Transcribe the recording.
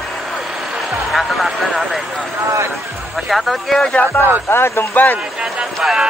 Nasa taas na natin. Oh, shoutout kayo, shoutout. Ah, Lumban.